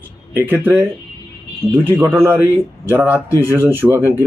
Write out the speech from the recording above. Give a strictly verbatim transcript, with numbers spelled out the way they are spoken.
এক্ষেত্রে দুটি ঘটনারই যারা আত্মীয় স্বজন শুভাকাঙ্ক্ষী।